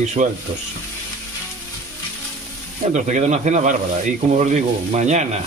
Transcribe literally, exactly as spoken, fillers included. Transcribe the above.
Sueltos. Entonces te queda una cena bárbara. Y como os digo, mañana.